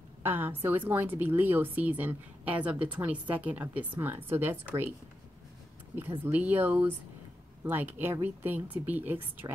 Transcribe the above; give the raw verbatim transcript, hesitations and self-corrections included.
Uh, so it's going to be Leo season as of the twenty-second of this month. So that's great because Leos like everything to be extravagant.